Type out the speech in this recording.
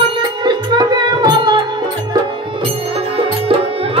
कृष्ण देवाला.